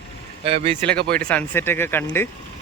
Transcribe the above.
ബീച്ചിലൊക്കെ പോയിട്ട് സൺസെറ്റൊക്കെ കണ്ട്.